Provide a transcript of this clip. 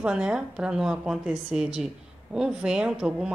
né? Para não acontecer de um vento, alguma